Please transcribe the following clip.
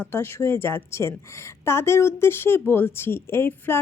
হতাশ হয়ে যাচ্ছেন। তাদের উদ্দেশ্যেই বলছি, এই।